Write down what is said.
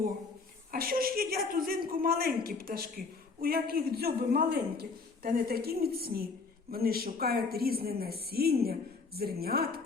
А що ж їдять узимку маленькі пташки, у яких дзьоби маленькі та не такі міцні? Вони шукають різне насіння, зернятка.